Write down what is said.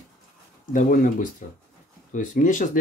Довольно быстро. То есть мне сейчас для